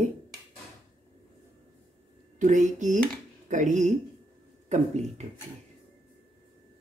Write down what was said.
तुरई की कढ़ी कंप्लीट होती है।